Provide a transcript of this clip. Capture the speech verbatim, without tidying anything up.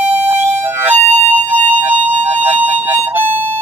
(no speech)